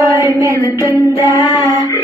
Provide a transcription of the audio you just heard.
Мені тыңда.